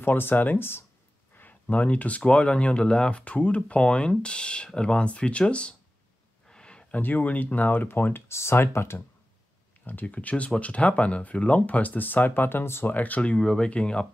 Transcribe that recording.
For the settings. Now I need to scroll down here on the left to the point advanced features. And you will need now the point side button. And you could choose what should happen if you long press this side button. So actually we are waking up.